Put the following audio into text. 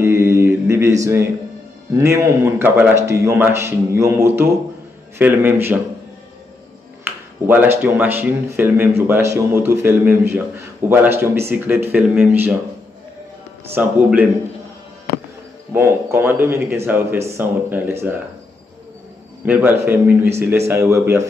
Li bezwen ni yon moun k ap pral achte yon machin, yon moto, fè l menm jan. Ou pral achte yon machin, fè l menm jan. Ou pral achte yon moto, fè l menm jan. Ou pral achte yon bisiklèt, fè l menm jan. San pwoblèm. Bon, kòman Dominiken sa yo fè sanwont nan lè sa a? Men l pral fè minwi, se lè sa yo wè pou y ap.